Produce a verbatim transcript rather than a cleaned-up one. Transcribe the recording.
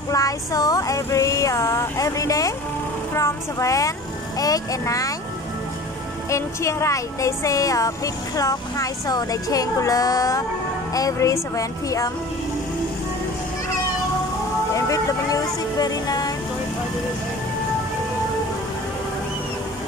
Light show every uh, every day from seven, eight and nine. In Chiang Rai, they say uh, big clock high show, they change color every seven p m And with the music very nice.